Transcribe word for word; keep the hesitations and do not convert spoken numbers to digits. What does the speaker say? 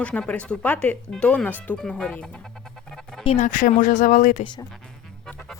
Можна приступати до наступного рівня. Інакше може завалитися.